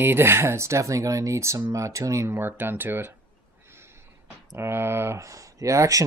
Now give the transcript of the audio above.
It's definitely going to need some tuning work done to it. The action